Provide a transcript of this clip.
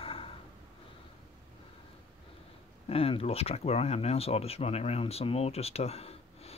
And lost track where I am now, so I'll just run it around some more just to